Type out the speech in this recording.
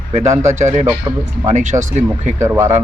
Vedantacharya doctor माणिकशास्त्री मुखेकर.